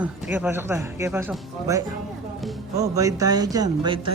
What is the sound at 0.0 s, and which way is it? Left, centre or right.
Speech, centre.